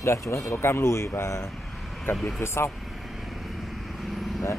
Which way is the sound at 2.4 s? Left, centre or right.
Left.